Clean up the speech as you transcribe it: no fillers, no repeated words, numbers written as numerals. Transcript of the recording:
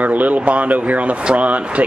A little Bondo here on the front.